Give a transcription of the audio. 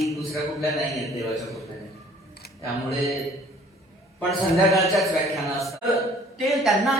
दुसऱ्या कुठल्या नाही आहेत देवाच्या कृपेने. त्यामुळे पण संध्याकाळच्याच व्याख्यानं असतात. ते त्यांना.